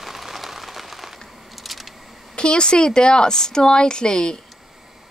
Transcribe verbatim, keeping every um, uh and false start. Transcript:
Can you see they are slightly